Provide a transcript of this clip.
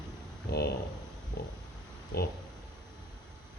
Oh, oh, oh.